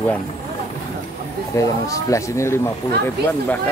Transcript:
Ada yang sebelah sini 50 ribuan, bahkan.